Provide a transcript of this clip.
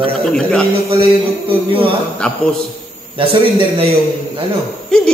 Talino pala yung doktor niyo, ha? Tapos, Na-surrender na yung ano. Hindi.